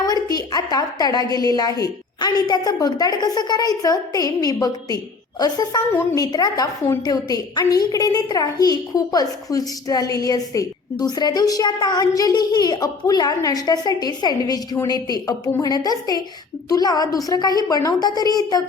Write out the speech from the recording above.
वरती आता तडा गेलेला आहे आणि त्याचं भगदाड कसं करायचं ते मी बघते, असं सांगून नेत्रा आता फोन ठेवते आणि इकडे नेत्रा ही खूपच खुश झालेली असते. दुसऱ्या दिवशी आता अंजली ही अप्पूला नाश्त्यासाठी सँडविच घेऊन येते. अप्पू म्हणत असते, तुला दुसरं काही बनवता तरी येतं?